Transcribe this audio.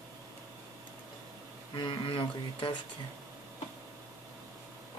Многоэтажки.